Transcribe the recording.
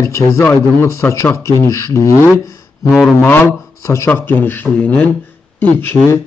Merkezi aydınlık saçak genişliği normal saçak genişliğinin 2